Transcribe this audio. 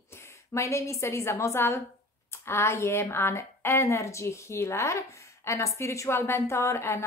My name is Eliza Mozal. I am an energy healer and a spiritual mentor and